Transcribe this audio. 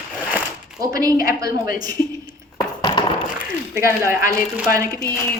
Opening Apple मोबाईलची. ते गाणं लावूया. आले तुफान किती.